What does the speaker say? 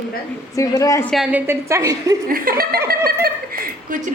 सिमरन असे आले तरी चांगले. कुछ.